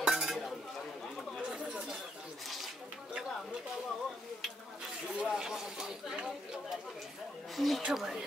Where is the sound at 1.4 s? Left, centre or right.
Centre.